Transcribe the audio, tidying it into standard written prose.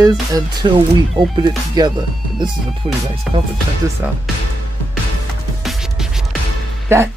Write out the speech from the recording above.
Until we open it together. This is a pretty nice cover. Check this out. That